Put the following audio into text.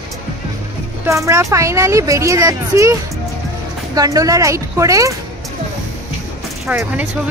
তো আমরা ফাইনালি বেরিয়ে যাচ্ছি গন্ডোলা রাইড করে। সবাই ওখানে ছবি।